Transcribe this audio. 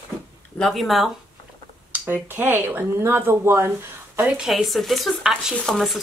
Love you, Mel. Okay, another one. Okay, so this was actually from a